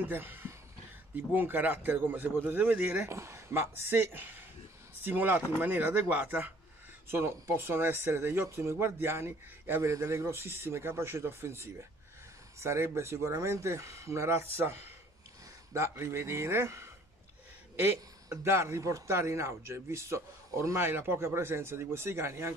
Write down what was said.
Di buon carattere, come se potete vedere, ma se stimolati in maniera adeguata possono essere degli ottimi guardiani e avere delle grossissime capacità offensive. Sarebbe sicuramente una razza da rivedere e da riportare in auge, visto ormai la poca presenza di questi cani anche.